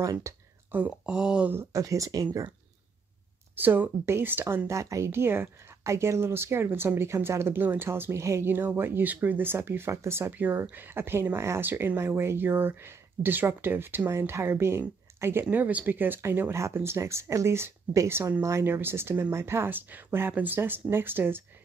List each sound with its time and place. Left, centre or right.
0.0 s speech: right
0.7 s speech: right
1.7 s speech: right
3.5 s speech: right
4.6 s speech: right
5.1 s speech: right
8.5 s speech: right
10.3 s speech: right
14.0 s speech: right
15.5 s speech: right
16.2 s speech: right